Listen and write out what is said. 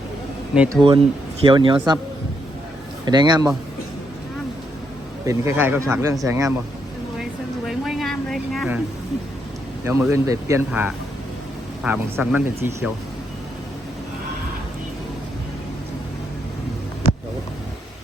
ในโทนเขียวเหนียวซับเป็นได้งามบ่ เป็นคล้ายๆกับฉากเรื่องแสงงามบ่ สวยสวยงวยงามเลยงาม เดี๋ยวมืออื่นไปเปลี่ยนผ้า ผ้าบางสันมันเป็นสีเขียว